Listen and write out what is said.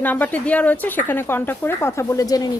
নাম্বারটি দেওয়া রয়েছে, সেখানে কন্ট্যাক্ট করে কথা বলে জেনে নিতে।